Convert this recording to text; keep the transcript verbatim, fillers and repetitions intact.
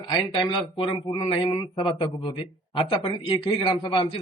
ऐन टाइमला कोरम पूर्ण नाही म्हणून सभा तहकूब होते. आतापर्यंत एकही ग्रामसभा आमची.